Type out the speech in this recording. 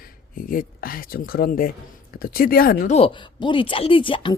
이게 좀 그런데 또 최대한으로 뿌리 잘리지 않고.